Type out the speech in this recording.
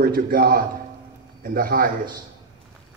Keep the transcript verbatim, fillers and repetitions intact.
Glory to God in the highest.